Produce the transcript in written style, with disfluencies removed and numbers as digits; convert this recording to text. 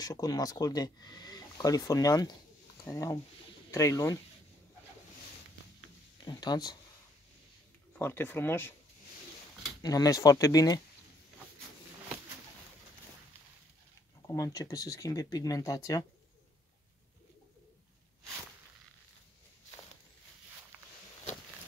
Și cu un mascul de californian, care au 3 luni. Uitați, foarte frumos. A mers foarte bine. Acum începe să schimbe pigmentația.